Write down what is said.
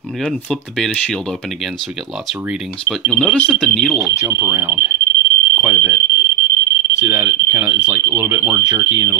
I'm gonna go ahead and flip the BetaShield open again so we get lots of readings, but you'll notice that the needle will jump around quite a bit. See that? It kind of is like a little bit more jerky and it'll